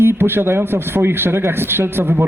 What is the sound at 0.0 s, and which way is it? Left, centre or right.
A man's voice, right.